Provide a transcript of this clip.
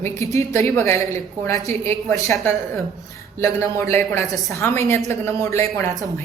मी कितीतरी बघायला लागले, कोणाची एक वर्षात लग्न मोडलंय, कोणाचं 6 महिन्यात लग्न मोडलंय, कोणाचं.